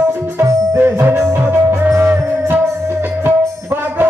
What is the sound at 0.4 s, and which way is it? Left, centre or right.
Music, right.